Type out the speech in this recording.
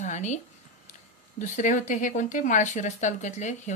आणि दुसरे होते हे कोणते? माळशिरस तालुक्यातले हे.